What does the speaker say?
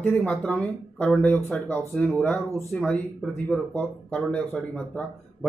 अत्यधिक मात्रा में कार्बन डाइऑक्साइड का ऑक्सीजन हो रहा है और उससे हमारी पृथ्वी पर कार्बन डाइऑक्साइड की मात्रा।